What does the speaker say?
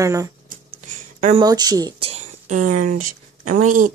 I don't know. Or Mochi. And I'm gonna eat.